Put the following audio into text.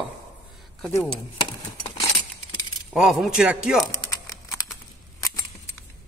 Cadê o... Ó, vamos tirar aqui, ó.